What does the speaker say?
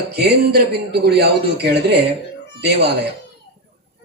ಕೇಂದ್ರ ಬಿಂದುಗಳು ಯಾವುದು ಕೇಳಿದ್ರೆ ದೇವಾಲಯ.